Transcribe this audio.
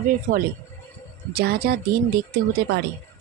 ফলে যা যা দিন দেখতে হতে পারে।